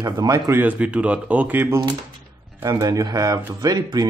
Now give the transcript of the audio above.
You have the micro USB 2.0 cable, and then you have the very premium.